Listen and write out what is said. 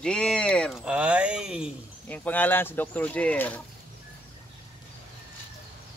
Jer. Ay. Yung pangalan si Dr. Jer.